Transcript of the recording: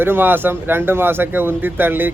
ഒരു മാസം 2 മാസമൊക്കെ ഉന്തിത്തള്ളി.